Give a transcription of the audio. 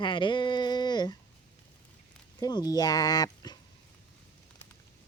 ค่ะเด้อ ถึงเหยียบ